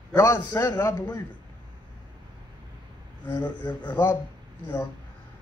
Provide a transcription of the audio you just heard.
God said it, I believe it. And if I, you know,